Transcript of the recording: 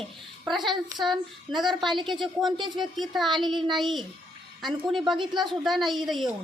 प्रशासन, नगरपालिकेचे कोणतीच व्यक्ती इथं आलेली नाही आणि कुणी बघितलं सुद्धा नाही इथं येऊन.